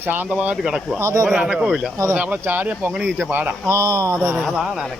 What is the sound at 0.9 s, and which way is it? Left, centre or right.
Speech, right.